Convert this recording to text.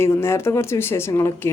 വൈകുന്നേരത്തെ കുറച്ച് വിശേഷങ്ങളൊക്കെ.